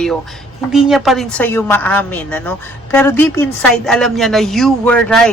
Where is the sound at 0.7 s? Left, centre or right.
Centre.